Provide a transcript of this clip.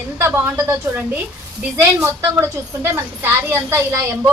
ఎంత బాగుంటుందో చూడండి. డిజైన్ మొత్తం కూడా చూసుకుంటే మనకి శారీ అంతా ఇలా.